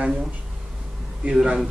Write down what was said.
Años y durante